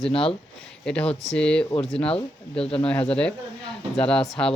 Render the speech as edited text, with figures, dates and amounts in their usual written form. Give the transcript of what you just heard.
Original, এটা হচ্ছে original delta 9001। যারা সাব।